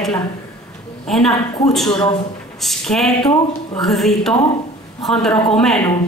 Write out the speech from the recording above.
Ένα κούτσουρο, σκέτο, γδυτό, χοντροκομμένο.